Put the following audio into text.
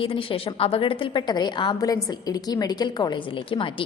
ശേഷം അപകടത്തിൽപ്പെട്ടവരെ ആംബുലൻസിൽ ഇടുക്കി മെഡിക്കൽ കോളേജിലേക്ക് മാറ്റി.